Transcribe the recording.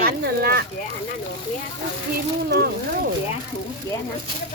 กันนั่นละ พี่หมู่น้องเฮา เสียถุงเสียนะ